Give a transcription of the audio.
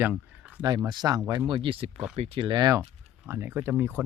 ยังได้มาสร้างไว้เมื่อ 20 กว่าปีที่แล้ว อันนี้ก็จะมีคน